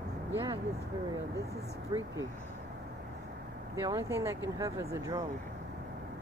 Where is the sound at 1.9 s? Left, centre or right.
Centre.